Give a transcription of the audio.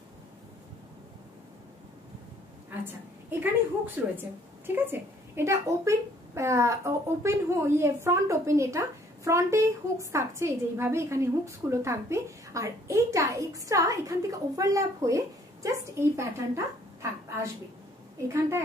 আচ্ছা, এখানে হুকস রয়েছে, ঠিক আছে? এটা open open ইয়ে ফ্রন্ট ওপেন, এটা ফ্রন্টে হুকস থাকছে, এই যে এইভাবে এখানে হুকস গুলো থাকবে। আর এইটা এক্সট্রা এখান থেকে ওভারল্যাপ হয়ে জাস্ট এই প্যাটার্নটা আসবে এখানটা।